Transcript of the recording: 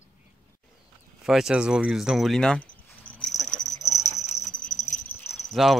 Fajcia złowił znowu lina. Znowu.